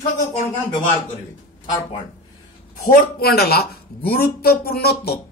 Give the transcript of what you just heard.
ଶିକ୍ଷକ କ'ଣ କ'ଣ ବ୍ୟବହାର କରିବେ, third point. Fourth point ହେଲା ଗୁରୁତ୍ୱପୂର୍ଣ୍ଣ।